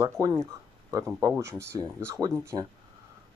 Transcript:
Законник, поэтому получим все исходники.